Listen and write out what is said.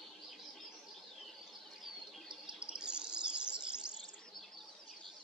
(no speech)